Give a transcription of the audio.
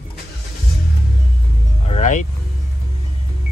Alright.